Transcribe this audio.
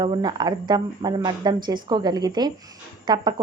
ఉన్న అర్థం మనం అర్థం చేసుకోగలిగితే తప్పకుండా.